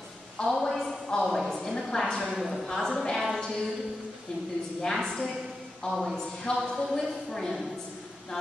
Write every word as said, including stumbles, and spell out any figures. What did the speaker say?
Always, always in the classroom with a positive attitude, enthusiastic, always helpful with friends. Not